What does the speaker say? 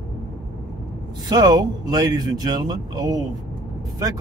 So, ladies and gentlemen, old Fickle.